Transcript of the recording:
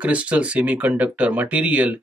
Crystal semiconductor material.